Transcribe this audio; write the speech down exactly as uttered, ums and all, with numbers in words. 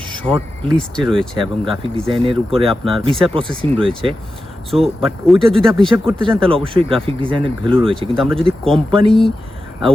Short লিস্টে রয়েছে এবং গ্রাফিক ডিজাইনের উপরে আপনার ভিসা প্রসেসিং রয়েছে। সো বাট ওইটা যদি আপনি হিসাব করতে চান, তাহলে অবশ্যই গ্রাফিক ডিজাইনের ভ্যালু রয়েছে। কিন্তু আমরা যদি কোম্পানি